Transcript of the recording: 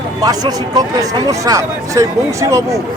পার্শ্ব শিক্ষকদের সমস্যা, সেই বংশীবাবু।